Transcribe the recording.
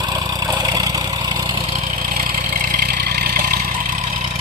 (no speech)